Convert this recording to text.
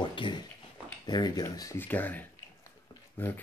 Get it. There he goes. He's got it. Look.